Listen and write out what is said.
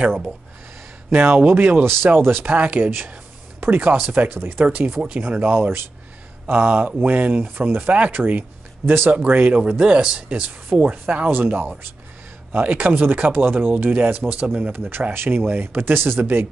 Terrible. Now, we'll be able to sell this package pretty cost effectively, $1,300, $1,400, when from the factory, this upgrade over this is $4,000. It comes with a couple other little doodads. Most of them end up in the trash anyway, but this is the big